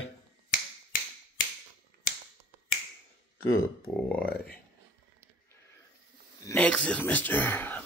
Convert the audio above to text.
Good boy. Next is Mr.